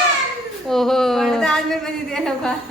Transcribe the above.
ಓಹೋ. ಆದ್ಮೇಲೆ ಬಂದಿದೆಯಲ್ಲಪ್ಪ.